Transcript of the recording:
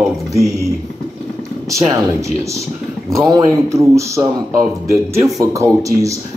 Of the challenges, going through some of the difficulties.